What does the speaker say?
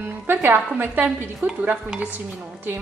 perché ha come tempi di cottura 15 minuti.